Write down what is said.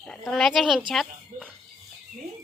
ตรงนั้นจะเห็นชัด